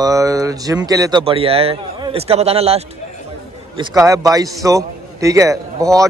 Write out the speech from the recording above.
और जिम के लिए तो बढ़िया है। इसका बताना लास्ट, इसका है 2200, ठीक है। बहुत।